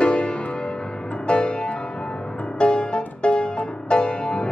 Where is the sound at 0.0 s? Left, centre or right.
Left.